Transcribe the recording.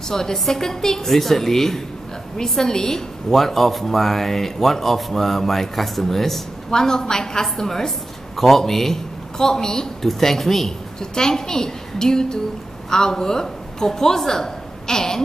So the second thing, Recently, recently, one of my customers one of my customers called me called me to thank me to thank me due to our proposal and.